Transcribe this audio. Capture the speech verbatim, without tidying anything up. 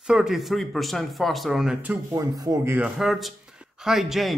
thirty-three percent faster on a two point four gigahertz. HiGame.